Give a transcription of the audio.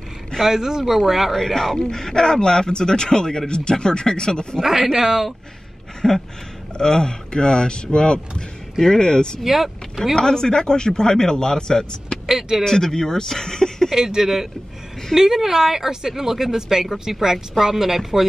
Guys, this is where we're at right now. And I'm laughing, so they're totally gonna just dump our drinks on the floor. I know. Oh gosh. Well, here it is. Yep. Honestly, that question probably made a lot of sense. It didn't. To the viewers. It didn't. Nathan and I are sitting and looking at this bankruptcy practice problem the night before the